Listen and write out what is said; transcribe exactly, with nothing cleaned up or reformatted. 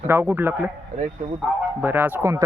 गाव कुठलं आपलं? बरं, आज कोणता?